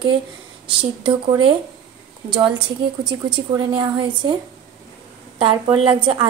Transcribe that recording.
সিদ্ধ করে জল ছেঁকে কুচি কুচি করে নেওয়া হয়েছে। তারপর লাগছে।